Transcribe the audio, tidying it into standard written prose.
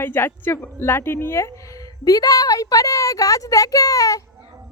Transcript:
যাচ্ছে লাঠি নিয়ে। দিদা ওই পারে গাছ দেখে।